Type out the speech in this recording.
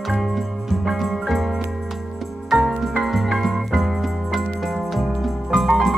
(no speech)